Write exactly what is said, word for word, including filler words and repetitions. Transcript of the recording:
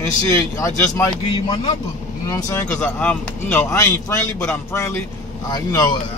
And shit, I just might give you my number. You know what I'm saying? Because I'm, you know, I ain't friendly, but I'm friendly. I, you know,